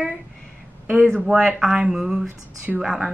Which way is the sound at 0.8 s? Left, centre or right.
Right.